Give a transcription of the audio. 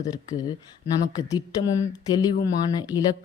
நமக்கு திட்டமும் தெளிவுமான இலக்கு.